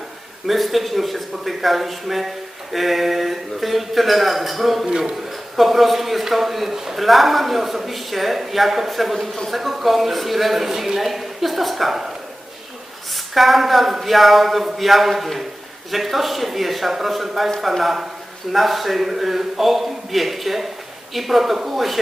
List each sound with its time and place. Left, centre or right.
0.4 s a man's voice: centre
4.9 s a man's voice: centre
5.1 s a man's voice: centre
13.1 s a man's voice: centre